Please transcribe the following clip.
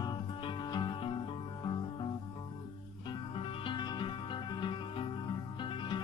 (no speech)